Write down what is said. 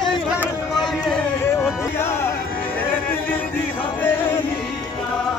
ओ दिया मेरे दिल दी हवेली।